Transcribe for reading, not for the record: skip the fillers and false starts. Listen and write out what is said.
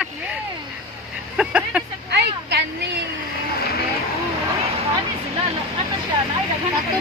Ay, kani. Ani sila, ano siya, na ay daghan.